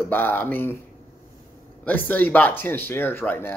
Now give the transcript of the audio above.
Buy. I mean, let's say you buy 10 shares right now.